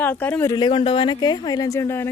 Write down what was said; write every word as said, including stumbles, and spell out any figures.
ആൾക്കാരും വരില്ലേ കൊണ്ടുപോകാനൊക്കെ, മൈലാഞ്ചി കൊണ്ടുപോകാനൊക്കെ.